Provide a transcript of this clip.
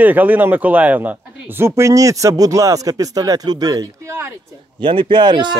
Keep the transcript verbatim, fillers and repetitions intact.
Галина Миколаївна, зупиніться, будь ласка, підставлять людей. Піариться. Я не піарюся.